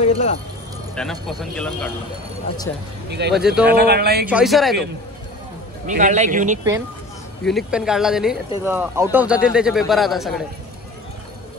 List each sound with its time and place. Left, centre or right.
0.0 s speech: left
0.9 s speech: centre
3.1 s speech: right
3.3 s speech: centre
3.6 s speech: right
4.3 s speech: centre
5.9 s a man's voice: right
7.4 s speech: centre